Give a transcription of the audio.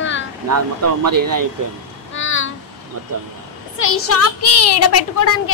నాది మొత్తం ఉమ్మడి ఏనా అయిపోయింది మొత్తం. సో ఈ షాప్ కి ఈడ పెట్టుకోవడానికి.